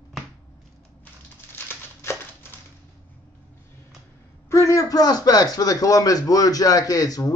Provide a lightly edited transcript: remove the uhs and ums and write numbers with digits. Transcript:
Premier Prospects for the Columbus Blue Jackets,